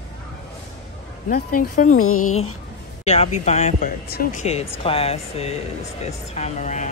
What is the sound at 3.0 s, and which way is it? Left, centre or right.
Speech, left.